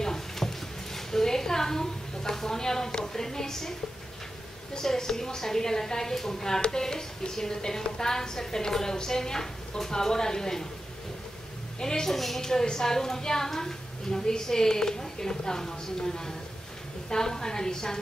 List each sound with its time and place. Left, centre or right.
0.0 s a sound: centre
4.7 s a woman's voice: centre
11.8 s a woman's voice: centre